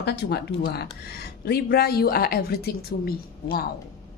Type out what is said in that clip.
Kan cuma dua. Libra, you are everything to me. Wow.